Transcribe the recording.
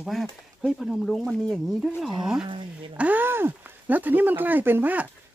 ว่าเฮ้ยพนมรุ้งมันมีอย่างนี้ด้วยเหรอ แล้วทีนี้มันกลายเป็นว่า